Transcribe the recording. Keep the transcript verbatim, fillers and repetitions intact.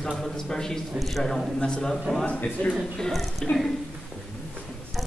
Stuff with the spreadsheets to make sure I don't mess it up a lot. It's true.